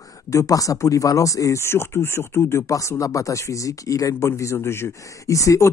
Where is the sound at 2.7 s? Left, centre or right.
Left.